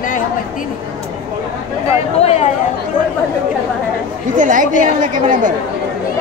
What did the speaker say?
पीछे लाइट नहीं आने वाला कैमरे पर।